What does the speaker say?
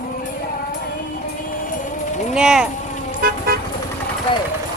నిన్నే.